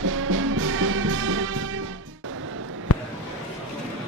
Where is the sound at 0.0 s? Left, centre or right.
Right.